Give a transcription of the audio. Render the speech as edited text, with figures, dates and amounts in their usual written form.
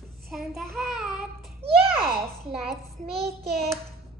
Santa hat. Yes, let's make it.